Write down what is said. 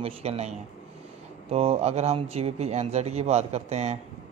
मुश्किल नहीं है। तो अगर हम GBP NZ की बात करते हैं।